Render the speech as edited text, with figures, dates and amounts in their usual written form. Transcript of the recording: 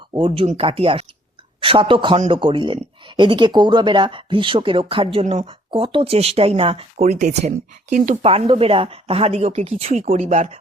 অর্জুন কাটিয়া শতখণ্ড করিলেন। এদিকে কৌরবেরা ভীষ্মকে রক্ষার জন্য কত চেষ্টাই না করিতেছেন, কিন্তু পাণ্ডবেরা তাহাদিগকে কিছুই করিবার